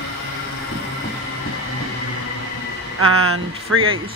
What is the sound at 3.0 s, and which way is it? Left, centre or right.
Speech, right.